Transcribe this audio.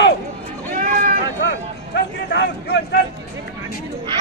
चल.